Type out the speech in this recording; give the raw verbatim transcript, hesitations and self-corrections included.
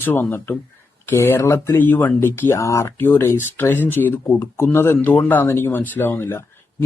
വന്നിട്ടും കേരളത്തിൽ ഈ വണ്ടിക്ക് R T O registration ചെയ്ത് കൊടുക്കുന്നത് എന്തുകൊണ്ടാണെന്ന് എനിക്ക് മനസ്സിലാവുന്നില്ല.